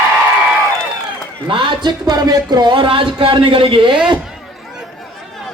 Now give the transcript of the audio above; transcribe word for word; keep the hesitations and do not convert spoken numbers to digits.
ನಾಚಿಕ್ ಬರಬೇಕು ರಾಜಕಾರಣಿಗಳಿಗೆ.